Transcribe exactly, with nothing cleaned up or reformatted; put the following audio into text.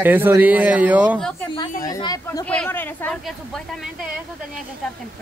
Eso dije yo. Lo que pasa es que ¿sabe por qué? No podemos regresar. Porque supuestamente eso tenía que estar temprano.